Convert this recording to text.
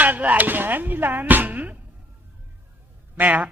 อะไรฮะมิลัน แม่ฮะ